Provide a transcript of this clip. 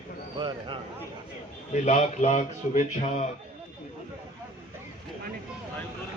मी लाख लाख शुभेच्छा.